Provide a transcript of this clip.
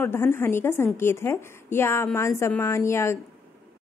और धन हानि का संकेत है, या मान सम्मान या।